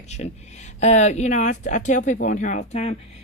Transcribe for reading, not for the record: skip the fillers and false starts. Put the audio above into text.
You know, I tell people on here all the time,